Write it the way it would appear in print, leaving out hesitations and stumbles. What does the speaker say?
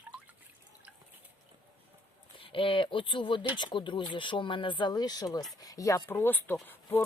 Оцю водичку, друзі, що в мене залишилось, я просто.